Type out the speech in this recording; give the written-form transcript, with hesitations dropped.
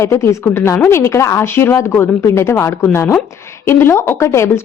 అయితే తీసుకుంటున్నాను. నేను ఇక్కడ ఆశీర్వాద్ గోధుమ పిండి అయితే వాడుకున్నాను. ఇందులో 1 టేబుల్